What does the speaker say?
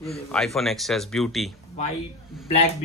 iPhone XS beauty. White black.